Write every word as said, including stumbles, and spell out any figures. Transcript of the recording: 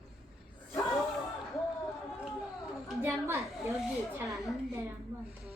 이제 한번 여기 잘 안 오는 데를 한번 더.